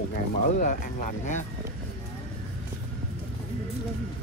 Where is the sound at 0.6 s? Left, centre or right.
Left.